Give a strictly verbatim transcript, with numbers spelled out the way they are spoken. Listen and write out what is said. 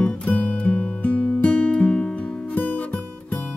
(no speech)